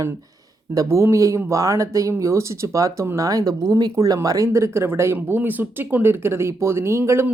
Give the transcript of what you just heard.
இந்த பூமியையும் வானத்தையும் யோசித்து பார்த்தோம்னா இந்த பூமிக்குள்ளே மறைந்திருக்கிற விடயம், பூமி சுற்றி கொண்டிருக்கிறது. இப்போது நீங்களும்.